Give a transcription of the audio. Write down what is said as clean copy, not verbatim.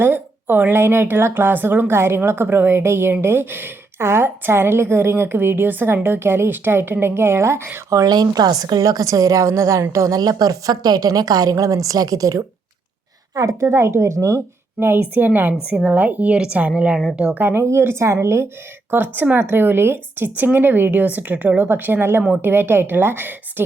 ഓൺലൈനായിട്ടുള്ള ക്ലാസ്സുകളും കാര്യങ്ങളൊക്കെ പ്രൊവൈഡ് ചെയ്യുന്നുണ്ട്. ആ ചാനലിൽ കയറി നിങ്ങൾക്ക് വീഡിയോസ് കണ്ടു നോക്കിയാൽ ഇഷ്ടമായിട്ടുണ്ടെങ്കിൽ അയാളെ ഓൺലൈൻ ക്ലാസ്സുകളിലൊക്കെ ചേരാവുന്നതാണ് കേട്ടോ. നല്ല പെർഫെക്റ്റ് ആയിട്ട് തന്നെ കാര്യങ്ങൾ മനസ്സിലാക്കി തരും. അടുത്തതായിട്ട് വരുന്നത് നൈസി ആൻഡ് നാൻസി എന്നുള്ള ഈ ഒരു ചാനലാണ് കേട്ടോ. കാരണം ഈ ഒരു ചാനൽ കുറച്ച് മാത്രമേ ഓല് സ്റ്റിച്ചിങ്ങിന്റെ വീഡിയോസ് ഇട്ടിട്ടുള്ളൂ. പക്ഷേ നല്ല മോട്ടിവേറ്റ് ആയിട്ടുള്ള.